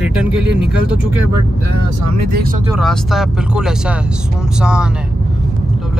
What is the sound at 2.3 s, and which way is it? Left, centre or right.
Speech, right.